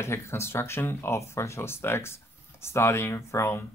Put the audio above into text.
Construction of virtual stacks starting from